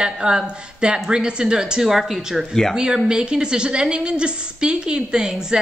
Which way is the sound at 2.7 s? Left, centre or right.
Centre.